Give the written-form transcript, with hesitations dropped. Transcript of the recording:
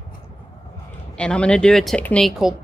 And I'm going to do a technique called